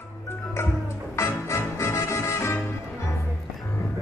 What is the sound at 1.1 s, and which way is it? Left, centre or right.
Music, left.